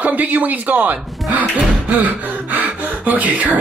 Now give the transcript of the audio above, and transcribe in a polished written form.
Come get you when he's gone. Okay, Kermit.